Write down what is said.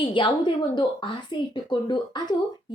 ಯಾವುದೇ ಒಂದು ಆಸೆ ಇಟ್ಟುಕೊಂಡು ಅದು.